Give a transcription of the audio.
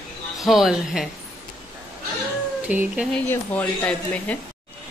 Hall है, ठीक है, ये हॉल टाइप में है।